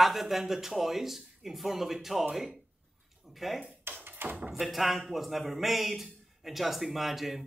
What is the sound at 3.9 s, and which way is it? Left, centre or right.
Tap, right.